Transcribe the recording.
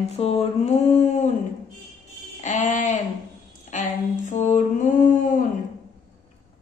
For moon. M, M for moon.